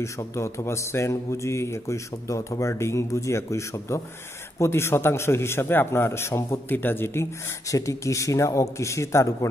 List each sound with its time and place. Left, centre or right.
0.0 s a man's voice: left
7.6 s a man's voice: left